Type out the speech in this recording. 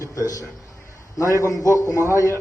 Підпише. Най вам Бог помагає.